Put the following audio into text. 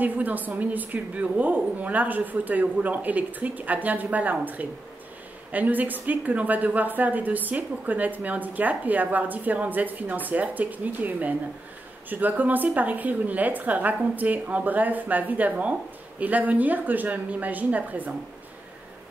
Rendez-vous dans son minuscule bureau où mon large fauteuil roulant électrique a bien du mal à entrer. Elle nous explique que l'on va devoir faire des dossiers pour connaître mes handicaps et avoir différentes aides financières, techniques et humaines. Je dois commencer par écrire une lettre, raconter en bref ma vie d'avant et l'avenir que je m'imagine à présent.